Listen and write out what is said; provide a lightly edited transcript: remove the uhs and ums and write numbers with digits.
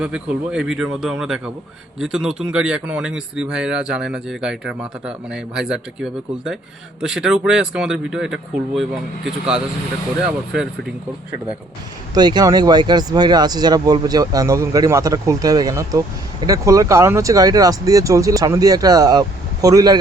কীভাবে খুলবো এই ভিডিওর মধ্যে আমরা দেখাবো। যেহেতু নতুন গাড়ি, এখনো অনেক মিস্ত্রি ভাইরা জানে না যে গাড়িটার মাথাটা মানে ভাইজারটা কীভাবে খুলতে হয়। তো সেটার উপরে আজকে আমাদের ভিডিও। এটা খুলবো এবং কিছু কাজ আছে সেটা করে আবার ফের ফিটিং করবো, সেটা দেখাবো। তো এখানে অনেক বাইকার্স ভাইরা আছে যারা বলবে যে নতুন গাড়ি মাথাটা খুলতে হবে কেন। তো এটা খোলার কারণ হচ্ছে গাড়িটা রাস্তা দিয়ে চলছিল, সামনে দিয়ে একটা ফোর হুইলার।